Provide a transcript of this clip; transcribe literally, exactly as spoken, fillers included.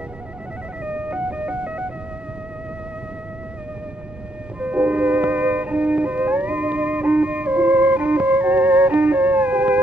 (no speech)